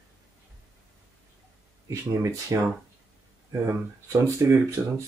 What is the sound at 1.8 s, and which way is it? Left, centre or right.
Speech, right.